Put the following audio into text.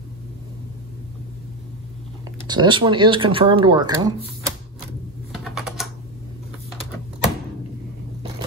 So this one is confirmed working.